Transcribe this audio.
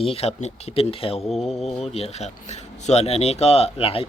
นี้ครับเนี่ยที่เป็นแถว เยอะครับ ส่วนอันนี้ก็หลาย